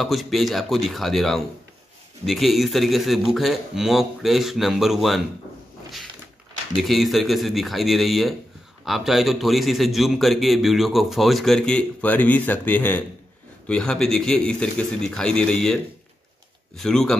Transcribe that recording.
कुछ पेज आपको दिखा दे रहा हूँ। देखिए इस तरीके से बुक है, mock test number 1। देखिए इस तरीके से दिखाई दे रही है। आप चाहे तो थोड़ी सी इसे जूम करके वीडियो को पॉज करके पढ़ भी सकते हैं। तो यहाँ पे देखिए इस तरीके से दिखाई दे रही है। शुरू का।